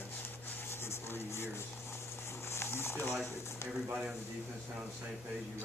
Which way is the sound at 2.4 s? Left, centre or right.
Left.